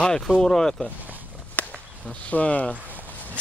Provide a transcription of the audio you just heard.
Hai, fă ura ta. Așa.